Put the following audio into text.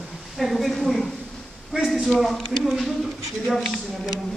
Ecco, per cui questi sono, prima di tutto, chiediamoci se ne abbiamo bisogno.